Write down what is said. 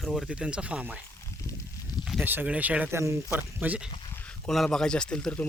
वरती त्यांचा फार्म आहे. त्या सगळ्या शेळ्या त्यांना परत म्हणजे कोणाला बघायचे असतील तर तुम्हाला.